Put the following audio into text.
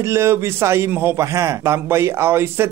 លើវិស័យម្ហូបអាហារ ដើម្បីឲ្យសេដ្ឋ